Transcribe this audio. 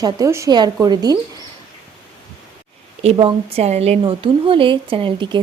সাথেও শেয়ার করে দিন এবং চ্যানেলে নতুন হলে চ্যানেলটিকে।